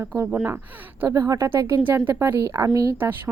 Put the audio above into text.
করব না। তবে হঠাৎ একদিন জানতে পারি আমি তার।